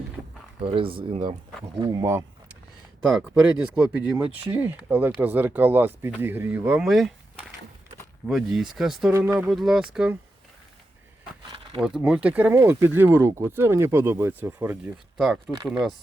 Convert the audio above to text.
Резина, гума. Так, передні склопідіймачі, електрозеркала з підігрівами. Водійська сторона, будь ласка. От мультикермо от під ліву руку. Це мені подобається у Фордів. Так, тут у нас.